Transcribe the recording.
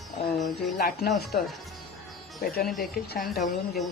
जे लाटणं असतं त्याच्याने देखील छान ढवळून घेऊ.